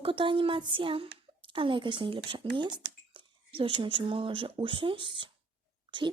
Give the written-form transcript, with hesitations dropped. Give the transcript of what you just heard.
Tylko ta animacja, ale jakaś najlepsza nie jest. Zobaczymy, czy może usiąść. Czyli